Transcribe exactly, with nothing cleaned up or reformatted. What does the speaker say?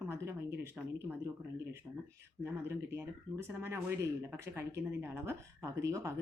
മധുരം ഭയങ്കര ഇഷ്ടമാണ് എനിക്ക്, മധുരമൊക്കെ ഭയങ്കര ഇഷ്ടമാണ്. ഞാൻ മധുരം കിട്ടിയാലും നൂറ് ശതമാനം അവോയ്ഡ് ചെയ്യില്ല. പക്ഷേ കഴിക്കുന്നതിൻ്റെ അളവ് പകുതിയോ പകുതി.